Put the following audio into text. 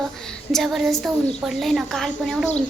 जबरदस्त ऊन पडलं आहे ना, काल पण एवढं ऊन.